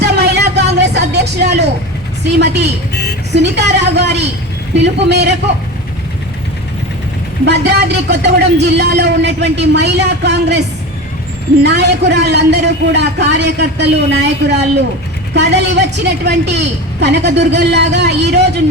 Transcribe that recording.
మహిళా కాంగ్రెస్ అధ్యక్షురాలు శ్రీమతి సునీతారావు గారి పిలుపు మేరకు భద్రాద్రి కొత్తగూడెం జిల్లాలో ఉన్నటువంటి మహిళా కాంగ్రెస్ నాయకురాళ్ళందరూ కూడా, కార్యకర్తలు, నాయకురాళ్ళు కదలి వచ్చినటువంటి కనకదుర్గల్లాగా ఈరోజు.